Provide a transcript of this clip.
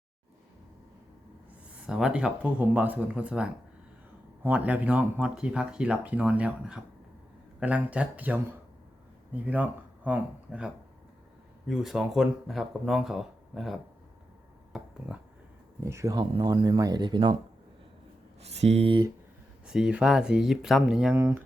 สวัสดีครับพวกผมบ่าวสวนคนสว่าง ฮอดแล้วพี่น้องฮอดที่พักที่หลับที่นอนแล้วนะครับ กำลังจัดเตรียม นี่พี่น้องห้องนะครับ อยู่สองคนนะครับกับน้องเขานะครับ ครับผมก็ นี่คือห้องนอนใหม่ๆเลยพี่น้อง สีฟ้าสียิบซ้ำเนี่ยยัง